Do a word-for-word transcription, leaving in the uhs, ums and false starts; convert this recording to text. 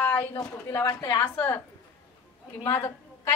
काही नको. तिला वाटतंय असं की माझं काय.